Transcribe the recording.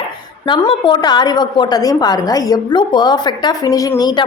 நம்ம போட்ட ஆரி ஒர்க் போட்டதையும் பாருங்கள், எவ்வளோ பர்ஃபெக்டாக ஃபினிஷிங் நீட்டாக.